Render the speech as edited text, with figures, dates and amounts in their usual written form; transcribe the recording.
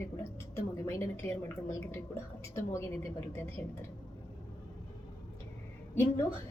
ಕೂಡ ಅತ್ಯುತ್ತಮವಾಗಿ ಮೈಂಡನ್ನು ಕ್ಲಿಯರ್ ಮಾಡ್ಕೊಂಡು ಮಲಗಿದ್ರೆ ಕೂಡ ಅತ್ಯುತ್ತಮವಾಗಿ ನಿದ್ದೆ ಬರುತ್ತೆ ಅಂತ ಹೇಳ್ತಾರೆ. ಇನ್ನು